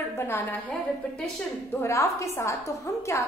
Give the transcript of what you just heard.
बनाना है रिपीटेशन, दोहराव के साथ, तो हम क्या